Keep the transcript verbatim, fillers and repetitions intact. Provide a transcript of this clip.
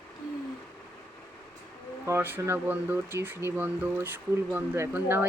পড়াশোনা বন্ধ, টিউশনি বন্ধ, স্কুল বন্ধ। এখন না হয়।